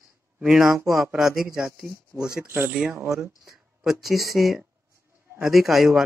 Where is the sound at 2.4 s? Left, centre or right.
Right.